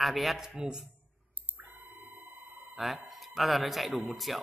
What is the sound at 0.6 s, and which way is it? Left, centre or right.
Speech, centre.